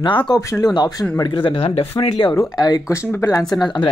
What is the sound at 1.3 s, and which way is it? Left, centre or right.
Speech, left.